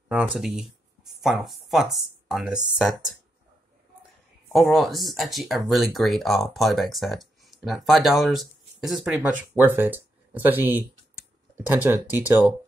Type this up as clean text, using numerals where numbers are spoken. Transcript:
Now to the final thoughts on this set. Overall, this is actually a really great polybag set. And at $5, this is pretty much worth it, especially attention to detail.